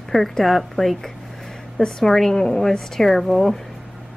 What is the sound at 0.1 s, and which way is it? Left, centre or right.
A woman's voice, centre.